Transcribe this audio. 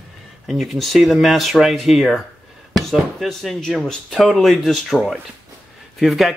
And you can see the mess right here. So this engine was totally destroyed. If you've got